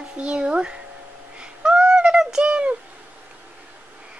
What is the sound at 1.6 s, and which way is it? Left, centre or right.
Fowl, centre.